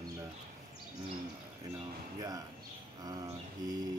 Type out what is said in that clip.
And yeah, he.